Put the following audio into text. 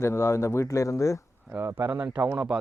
அதாவது இந்த வீட்டிலேருந்து பரந்தன் டவுனை.